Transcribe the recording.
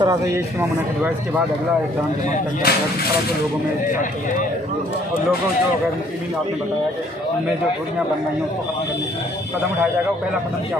तरह से ये इज्तिमा मुनअकिद हुआ, इसके बाद अगला इक़दाम जमात का क्या होगा, किस तरह से लोगों में और लोगों जो गैर मुकीमीन आपने बताया कि उनमें जो दूरियाँ बन रही हैं उसको ख़त्म करने के कदम उठाया जाएगा, वो पहला कदम क्या?